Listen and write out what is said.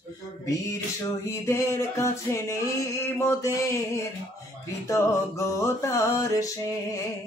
বীর শহীদের কাছে নেই মোদের কৃতজ্ঞতার শেষ।